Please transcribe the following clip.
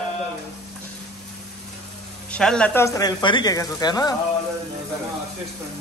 شاء الله تاسو سره الفریق کې څه کنه.